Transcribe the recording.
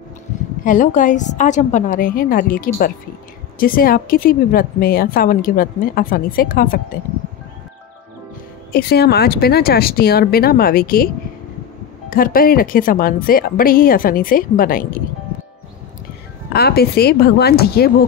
Hello guys, आज हम बना रहे हैं नारियल की बर्फ़ी, जिसे आप किसी भी व्रत में या सावन के व्रत में आसानी से खा सकते हैं। इसे हम आज बिना चाशनी और बिना मावे के घर पर ही रखे सामान से बड़ी ही आसानी से बनाएंगे। आप इसे भगवान जी के भोग।